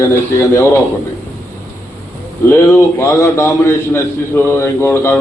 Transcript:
కానీ ఎస్టీ కానీ ఎవరో ఒకరిని. లేదు బాగా డామినేషన్ ఎస్సీ ఇంకోటి కాడ.